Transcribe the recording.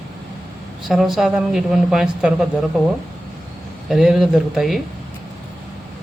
సర్వసాధారణంగా ఇటువంటి కాయిన్స్ త్వరగా దొరకవు, రేరుగా దొరుకుతాయి.